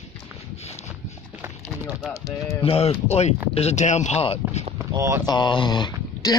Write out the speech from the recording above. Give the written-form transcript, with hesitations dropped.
You got that there. No, oi, there's a down part. Oh, damn.